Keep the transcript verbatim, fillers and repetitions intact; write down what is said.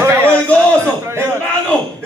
Acabó el gozo, hermano.